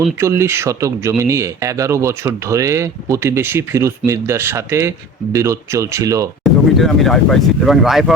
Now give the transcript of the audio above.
39 শতক জমি নিয়ে 11 বছর ধরে প্রতিবেশী ফিরোজ মির্জার সাথে বিরোধ চলছিল। জমিটা আমি রায় পাইছি এবং রায়।